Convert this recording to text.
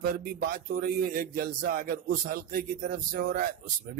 पर भी बात हो रही हो, एक जलसा अगर उस हल्के की तरफ से हो रहा है उसमें।